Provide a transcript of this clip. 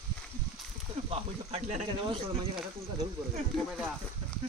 बाबूच्या फाटल्या. म्हणजे कसं तुमका धरून बरोबर.